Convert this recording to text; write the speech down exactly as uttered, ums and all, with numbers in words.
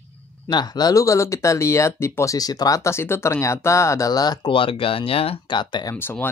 Nah, lalu kalau kita lihat di posisi teratas itu ternyata adalah keluarganya K T M semua.